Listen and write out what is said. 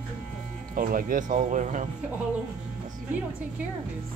Oh, like this all the way around? All over. He don't take care of his.